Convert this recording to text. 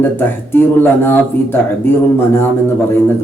തഹ്തീറുൽ അനാഫി തഅബീറുൽ മനാം എന്ന് പറയുന്ന